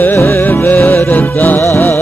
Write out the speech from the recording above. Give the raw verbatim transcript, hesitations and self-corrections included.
verdad.